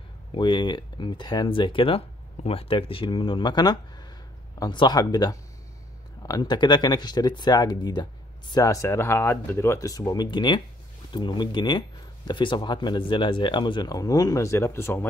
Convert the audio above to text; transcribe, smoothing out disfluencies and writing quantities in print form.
ومتهان زي كده ومحتاج تشيل منه المكنة، أنصحك بده. انت كده كأنك اشتريت ساعة جديدة. الساعة سعرها عدى دلوقتي 700 جنيه و800 جنيه، ده في صفحات منزلها زي امازون أو نون منزلها ب 900.